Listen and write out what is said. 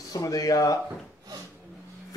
Some of the